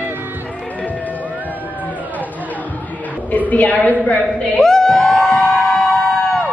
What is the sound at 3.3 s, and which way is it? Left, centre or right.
Speech, left.